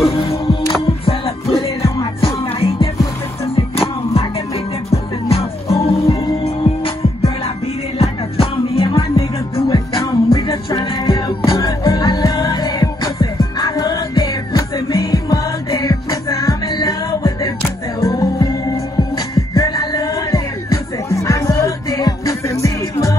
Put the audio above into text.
Ooh, tell her put it on my tongue. I eat that pussy till she come. I can make that pussy numb. Ooh, girl, I beat it like a drum. Me and my niggas do it dumb. We just tryna have fun. I love that pussy. I hug that pussy. Me mug that pussy. I'm in love with that pussy. Ooh, girl, I love that pussy. I hug that pussy. Me mug.